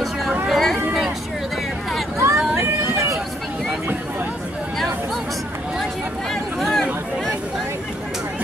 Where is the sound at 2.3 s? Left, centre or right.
Centre.